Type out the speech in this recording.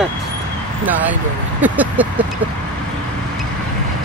Nah, I ain't doing that.